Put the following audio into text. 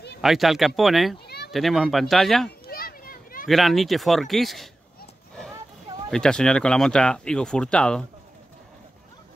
Ahí está el Capone, tenemos en pantalla. Granite Forkis. Ahí está, señores, con la monta Higo Furtado.